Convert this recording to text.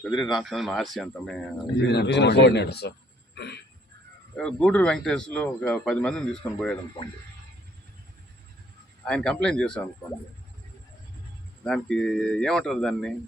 Peddireddy Ramachandra RC అంటాం. Regional coordinator sir. Gudur వెంకటేశ్లో ఒక 10 మందిని తీసుకొని పోయాడు అనుకోండి, ఆయన కంప్లైంట్ చేశాం అనుకోండి, దానికి ఏమంటారు దాన్ని?